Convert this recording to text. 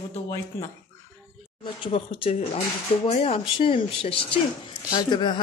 ضوايتنا. ما تشوف اخوتي عند الضوايه مشى شتي. دابا.